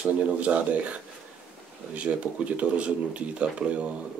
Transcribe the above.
Začleněno v řádech, že pokud je to rozhodnutý, ta plyo.